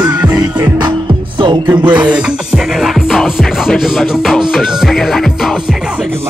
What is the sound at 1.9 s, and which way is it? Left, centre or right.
Music, centre.